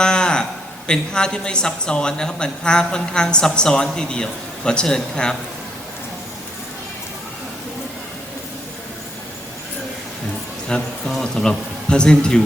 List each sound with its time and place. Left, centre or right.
0.0 s a sound: centre
0.9 s speech: centre
10.7 s speech: centre